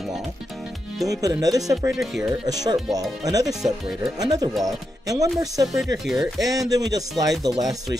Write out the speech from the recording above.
Wall. Then we put another separator here, a short wall, another separator, another wall, and one more separator here, and then we just slide the last 3